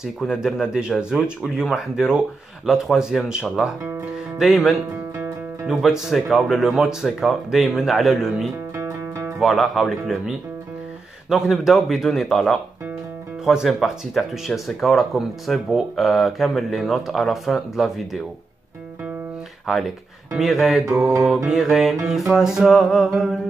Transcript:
كنا درنا déjà زوج واليوم راح نديرو la troisième ان شاء الله. دائما نوبة السيكا ولا le mode سيكا دائما على le mi. Voilà، هاوليك le mi. Donc نبداو بدون اطاله. Troisième partie تاع toucher سيكا، وراكم تصيبوا كامل les notes à la fin de la vidéo. هاليك mi ré do mi ré mi fa sol.